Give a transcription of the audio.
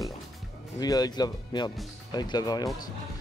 Vu avec la merde, avec la variante.